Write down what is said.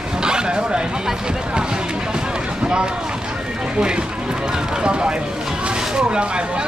来好来，2、4、6、8、10来，有人爱无？